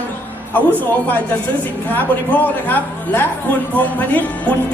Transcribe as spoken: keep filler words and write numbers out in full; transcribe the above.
อาวุโสฝ่ายจัดซื้อสินค้าบริโภคนะครับ และคุณพงษ์พนิษฐ์บุญ